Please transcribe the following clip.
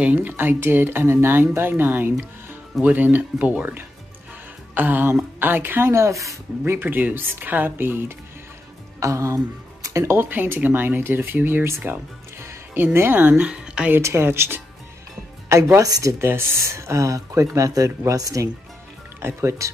I did on a 9x9 wooden board. I kind of reproduced, copied an old painting of mine I did a few years ago. And then I rusted this quick method rusting. I put